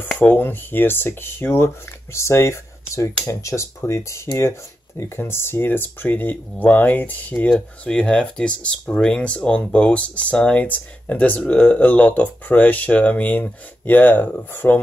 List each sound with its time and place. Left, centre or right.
0.2 s speech: left
7.4 s speech: centre; by 14.8 s left